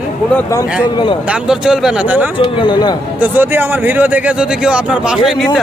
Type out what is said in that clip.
কোনো দাম চলবে না। দাম দর চলবে না, তাই না? চলবে না, না। তো যদি আমার ভিডিও দেখে যদি কেউ আপনার বাসায় নিতে।